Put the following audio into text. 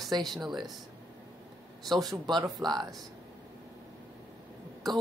Conversationalists, social butterflies. Go